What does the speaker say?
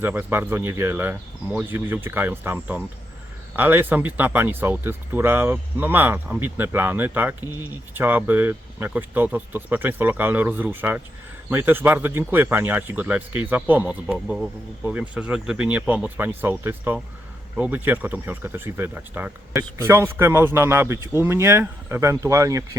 Widzewa jest bardzo niewiele, młodzi ludzie uciekają stamtąd, ale jest ambitna pani sołtys, która no, ma ambitne plany, tak, i chciałaby jakoś to społeczeństwo lokalne rozruszać. No i też bardzo dziękuję pani Asi Godlewskiej za pomoc, bo powiem szczerze, gdyby nie pomoc pani sołtys, to byłoby ciężko tą książkę też i wydać, tak. Książkę można nabyć u mnie, ewentualnie w